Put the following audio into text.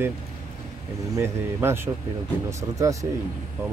En el mes de mayo, espero que no se retrase y podamos.